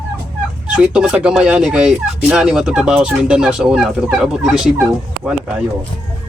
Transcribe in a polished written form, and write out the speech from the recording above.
Sweet man gamay ani kay inani man trabaho sa Mindanao sa una, pero pag abot diri Cebu, wa na kayo.